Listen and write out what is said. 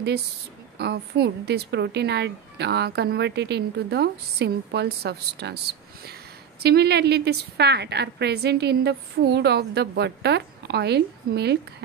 This food, this protein are converted into the simple substance. Similarly, this fat are present in the food of the butter, oil, milk.